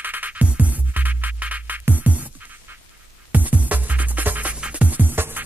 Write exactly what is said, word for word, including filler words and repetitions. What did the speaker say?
(no speech)